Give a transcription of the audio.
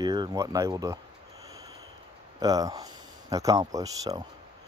Year and wasn't able to accomplish. So.